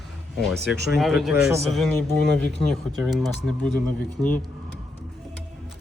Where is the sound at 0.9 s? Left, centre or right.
Centre.